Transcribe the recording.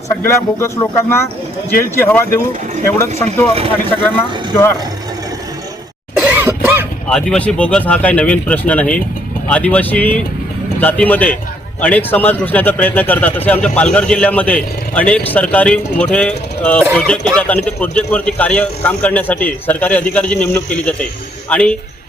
सगळ्या बोगस लोकांना जेलची हवा देऊ, एवढंच सांगतो आणि सगळ्यांना जोहार. आदिवासी बोगस हा काही नवीन प्रश्न नाही. आदिवासी जातीमध्ये अनेक समाज घुसण्याचा प्रयत्न करतात. तसे आमच्या पालघर जिल्ह्यामध्ये अनेक सरकारी मोठे प्रोजेक्ट येतात आणि ते प्रोजेक्टवरती काम करण्यासाठी सरकारी अधिकाऱ्याची नेमणूक केली जाते आणि